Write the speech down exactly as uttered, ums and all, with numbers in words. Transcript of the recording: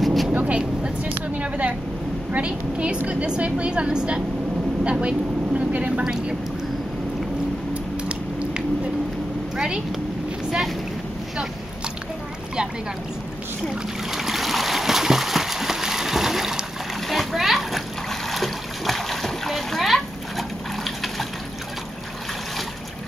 Okay, let's do swimming over there. Ready? Can you scoot this way, please, on the step? That way. I'm gonna get in behind you. Good. Ready? Set. Go. Yeah, big arms. Good breath. Good breath.